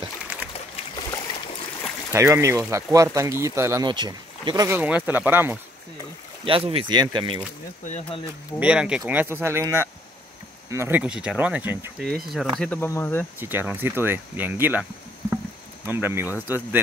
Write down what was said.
Cayó, amigos, la cuarta anguillita de la noche. Yo creo que con esta la paramos. Sí. Ya es suficiente, amigos. Con esto ya sale bueno. Vieran que con esto sale unos ricos chicharrones, Chencho. Sí, chicharroncitos vamos a hacer. Chicharroncito de anguila. No, hombre, amigos, esto es de